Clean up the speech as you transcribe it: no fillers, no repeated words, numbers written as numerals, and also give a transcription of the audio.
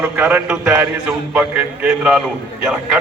Current తయారు చేసే ఉత్పత్తి కేంద్రాలు ఇలా.